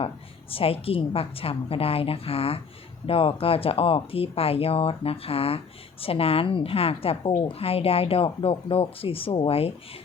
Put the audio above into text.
ใช้กิ่งปักชำก็ได้นะคะ ดอกก็จะออกที่ปลายยอดนะคะ ฉะนั้นหากจะปลูกให้ได้ดอกดกๆสวยๆ